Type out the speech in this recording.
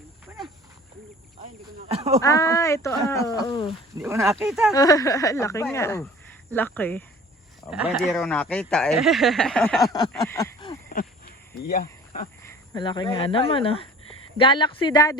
Ay, hindi ko na. Ah, ito ah, oo. Hindi mo nakita. Laki nga. Oh. Laki. Aba, hindi raw nakita eh. Yeah. Malaki nga naman ah. Galaxy Daddy.